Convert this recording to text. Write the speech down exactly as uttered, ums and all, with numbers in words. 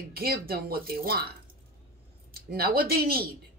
Give them what they want, not what they need.